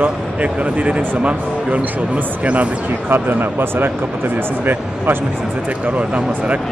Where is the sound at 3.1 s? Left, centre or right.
Right.